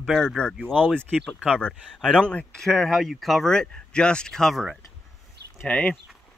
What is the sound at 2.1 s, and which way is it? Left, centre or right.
Speech, left.